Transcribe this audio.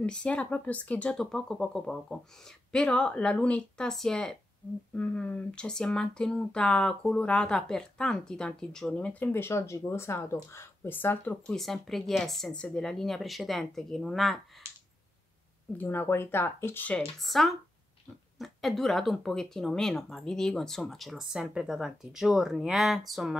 Si era proprio scheggiato poco poco poco, però la lunetta si è mantenuta colorata per tanti tanti giorni, mentre invece oggi che ho usato quest'altro qui, sempre di Essence, della linea precedente, che non è di una qualità eccelsa, è durato un pochettino meno, ma vi dico, insomma, ce l'ho sempre da tanti giorni, insomma.